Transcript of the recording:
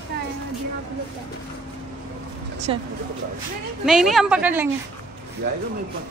अच्छा नहीं नहीं, हम पकड़ लेंगे।